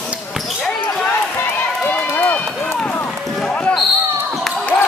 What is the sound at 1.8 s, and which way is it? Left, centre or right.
Run, left.